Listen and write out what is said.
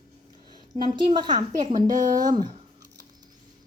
น้ำจิ้มมะขามเปียกเหมือนเดิม